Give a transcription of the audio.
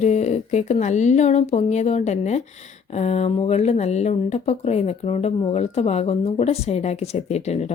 ഒരു കേക്ക് നല്ലോണം പൊങ്ങിയത് കൊണ്ട് തന്നെ മുകളിൽ നല്ല ഉണ്ടപ്പക്കുറയായി നിൽക്കുന്നതുകൊണ്ട് മുകളിലത്തെ ഭാഗം ഒന്നും കൂടെ സൈഡാക്കി ചെത്തിയിട്ടുണ്ട് കേട്ടോ.